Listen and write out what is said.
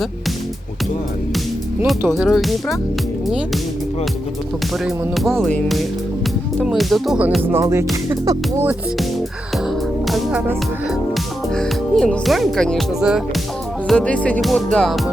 Да? Ота. Ну то Героїв Дніпра? Ні. Дніпра, это когда Перейменували, і ми. Та ми і до того не знали, які вулиці. А зараз. Ні, ну знаємо, звісно, за 10 років, да. Ми.